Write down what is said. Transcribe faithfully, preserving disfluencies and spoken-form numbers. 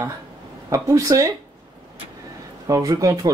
à pousser. Alors je contrôle.